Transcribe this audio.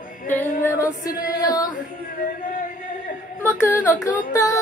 電話もするよ。僕のこと。